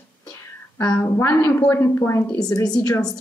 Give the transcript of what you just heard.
One important point is residual